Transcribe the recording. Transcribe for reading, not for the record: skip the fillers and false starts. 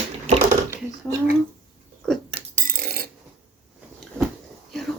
이렇게 해서 끝.